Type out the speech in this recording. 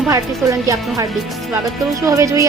ભારતી સોલંકી આપનું હાર્દિક સ્વાગત કરું છું. હવે જોઈએ.